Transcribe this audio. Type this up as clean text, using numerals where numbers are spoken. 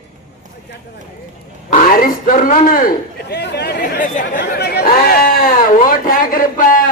ಆರಿಸ್ತರ್ನ vote ಹಾಕ್ರಪ್ಪ.